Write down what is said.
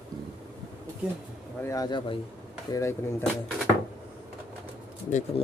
Okay, अरे आजा भाई, तेरा ही प्रिंटर है। देखो।